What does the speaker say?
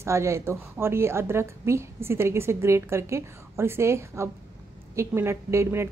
आ जाए तो। और ये अदरक भी इसी तरीके से ग्रेट करके और इसे अब 1 मिनट 1.5 मिनट।